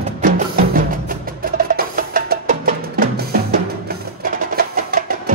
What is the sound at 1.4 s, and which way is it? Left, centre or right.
Music, right.